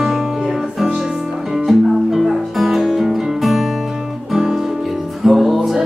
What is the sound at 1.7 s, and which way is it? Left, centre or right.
Music, centre.